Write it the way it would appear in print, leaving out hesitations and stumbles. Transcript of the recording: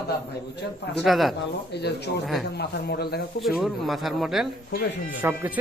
দাঁত ভাই, বুঝছেন? দুটা দাঁত। ভালো। এই যে চোর দেখেন, মাথার মডেল দেখেন, খুবই সুন্দর। চোর মাথার মডেল খুবই সুন্দর। সবকিছু।